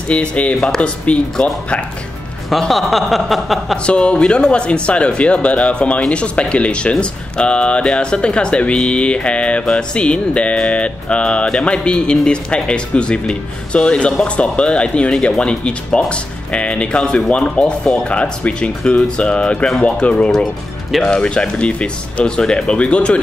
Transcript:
Is a Battlespeed God Pack. So we don't know what's inside of here, but from our initial speculations, there are certain cards that we have seen that there might be in this pack exclusively. So it's a box topper. I think you only get one in each box, and it comes with one of four cards, which includes Grand Walker Roro, which I believe is also there. But we go through